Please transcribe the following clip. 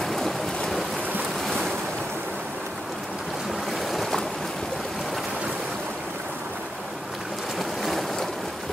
(no speech)